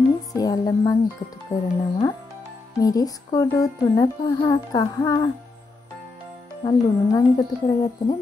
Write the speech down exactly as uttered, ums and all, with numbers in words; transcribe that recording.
මේ සියල්ලම මං එකතු කරනවා. මිරිස් කුඩු තුන පහ කහ මං ලුණු නම් එකතු කරගත්තේ නෑ.